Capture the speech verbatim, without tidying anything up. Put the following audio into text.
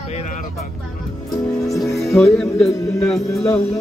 Thôi em đừng nặng lòng.